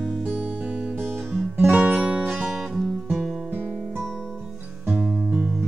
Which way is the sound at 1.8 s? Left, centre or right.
Right.